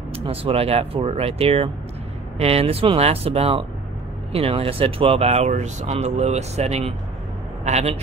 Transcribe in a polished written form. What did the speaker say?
That's what I got for it right there. And this one lasts about, you know, like I said, 12 hours on the lowest setting. I haven't